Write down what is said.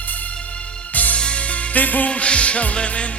Ти був шаленим.